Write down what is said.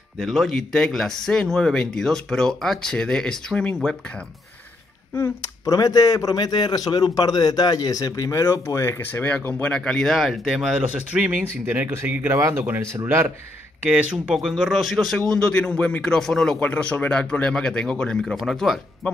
De Logitech, la C922 Pro HD Streaming Webcam. Promete resolver un par de detalles. El primero, pues que se vea con buena calidad el tema de los streaming sin tener que seguir grabando con el celular, que es un poco engorroso. Y lo segundo, tiene un buen micrófono, lo cual resolverá el problema que tengo con el micrófono actual.